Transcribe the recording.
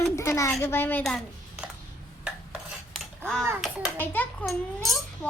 నాకు భయం అవుతుంది. అయితే కొన్ని.